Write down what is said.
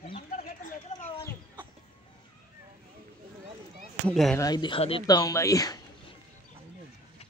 गहराई दिखा देता हूँ भाई।